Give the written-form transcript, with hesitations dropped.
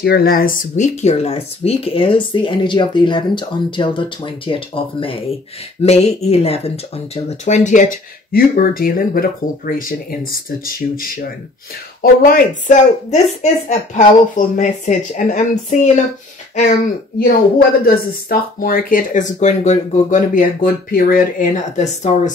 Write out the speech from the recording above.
Your last week is the energy of the 11th until the 20th of May. May 11th until the 20th, you are dealing with a corporation institution. All right, so this is a powerful message, and I'm seeing, whoever does the stock market is going to be a good period in the star.